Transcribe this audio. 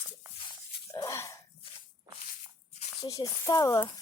Co się stało?